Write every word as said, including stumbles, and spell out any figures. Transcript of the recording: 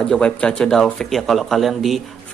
Aja web cache Dalvik ya kalau kalian di.